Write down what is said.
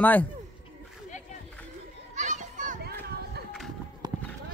Mai.